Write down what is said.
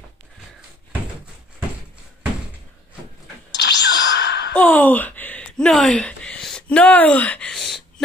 Oh, no, no.